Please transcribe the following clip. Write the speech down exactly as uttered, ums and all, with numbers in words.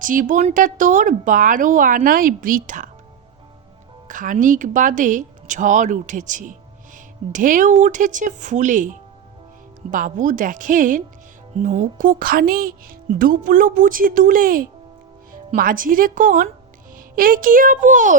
জীবনটা তোর বারো আনাই বৃথা। খানিক বাদে ঝড় উঠেছে, ঢেউ উঠেছে ফুলে। বাবু দেখেন নৌকোখানি ডুবলো বুঝি দুলে। মাঝিরে কন, এ কি আপদ?